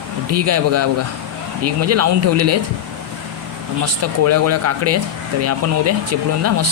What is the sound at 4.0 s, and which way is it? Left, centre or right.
Speech, right.